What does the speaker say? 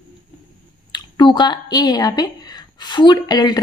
2 का ए है यहाँ पे, फूड।